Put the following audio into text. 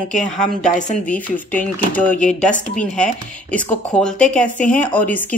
कि हम Dyson V15 की जो ये डस्टबिन है इसको खोलते कैसे हैं और इसकी